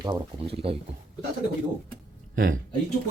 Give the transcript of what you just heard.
다 그렇고 온수기가 있고. 그 따뜻한데 거기도. 예. 아, 이쪽.